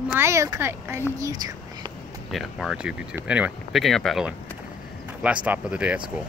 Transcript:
Mario Kart on YouTube. Yeah, Mario Tube, YouTube. Anyway, picking up Adelynn. Last stop of the day at school.